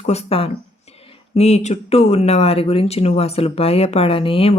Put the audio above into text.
తీసుకొస్తాను. నీ చుట్టూ ఉన్న వారి గురించి నువ్వు అసలు భయపడనే.